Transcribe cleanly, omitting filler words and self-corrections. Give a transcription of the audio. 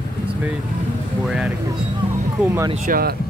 It's me, boy Atticus. Cool money shot.